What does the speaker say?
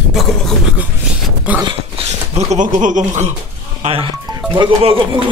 भागो भागो भागो भागो भागो भागो भागो भागो, आया, भागो भागो भागो।